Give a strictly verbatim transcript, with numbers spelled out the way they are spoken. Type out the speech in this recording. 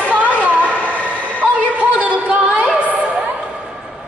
Fire! Oh, you poor little guys.